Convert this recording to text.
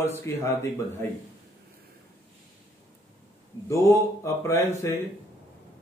वर्ष की हार्दिक बधाई। 2 अप्रैल से।